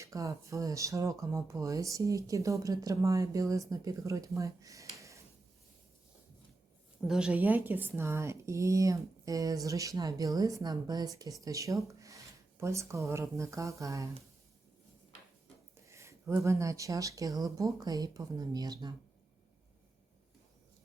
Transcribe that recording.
В широкому поясі, який добре тримає білизну під грудьми. Дуже якісна і зручна білизна без кісточок польського виробника Гая. Глибина чашки глибока і повномірна.